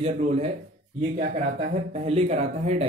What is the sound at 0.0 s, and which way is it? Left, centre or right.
Speech, right.